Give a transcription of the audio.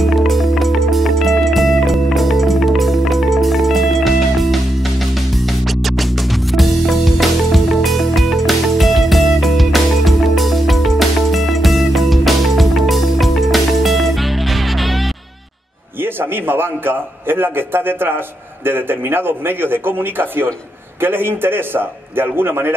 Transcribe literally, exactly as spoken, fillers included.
Y esa misma banca es la que está detrás de determinados medios de comunicación que les interesa, de alguna manera,